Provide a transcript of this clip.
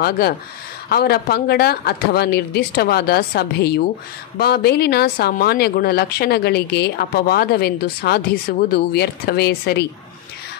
ಅವರ ಪಂಗಡ ಅಥವಾ ನಿರ್ದಿಷ್ಟವಾದ ಸಭೆಯು ಬಾಬೆಲಿನ ಸಾಮಾನ್ಯ ಗುಣಲಕ್ಷಣಗಳಿಗೆ ಅಪವಾದವೆಂದು ಸಾಧಿಸುವುದು ವ್ಯರ್ಥವೇ ಸರಿ.